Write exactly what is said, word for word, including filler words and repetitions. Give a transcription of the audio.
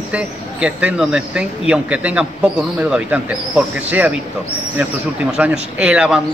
Que estén donde estén y aunque tengan poco número de habitantes, porque se ha visto en estos últimos años el abandono.